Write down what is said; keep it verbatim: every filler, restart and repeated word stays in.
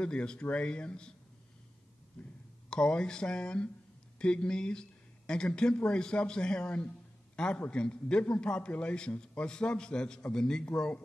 The Australians, Khoisan, Pygmies, and contemporary sub-Saharan Africans different populations or subsets of the Negro.